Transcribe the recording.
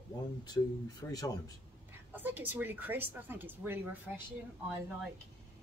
1, 2, 3 times. I think it's really crisp. I think it's really refreshing. I like